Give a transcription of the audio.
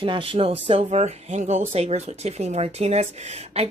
International Silver and Gold Savers with Tiffany Martinez. I